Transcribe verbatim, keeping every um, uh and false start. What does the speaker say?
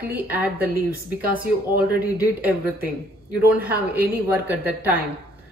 Add the leaves because you already did everything. You don't have any work at that time.